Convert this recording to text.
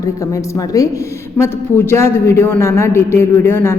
Comments ಮಾಡಿರಿ. ಮತ್ತು ಪೂಜಾದ video ನಾನು ಡೀಟೇಲ್ ವಿಡಿಯೋ ನಾನು.